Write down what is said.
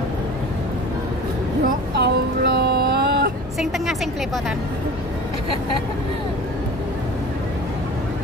Ya Allah. Sing tengah sing belepotan.